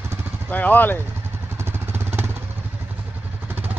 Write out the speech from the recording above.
Venga, vale.